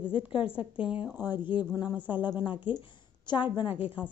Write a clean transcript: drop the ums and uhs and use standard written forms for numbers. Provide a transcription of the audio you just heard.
Visit कर सकते हैं और ये भुना मसाला बना के चाट बना के खा।